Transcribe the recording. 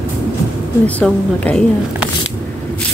Xong là cái.